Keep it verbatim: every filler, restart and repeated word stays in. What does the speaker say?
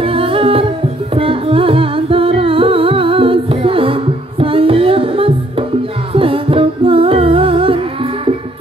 Sawantara sing sayuk mas sing rukun.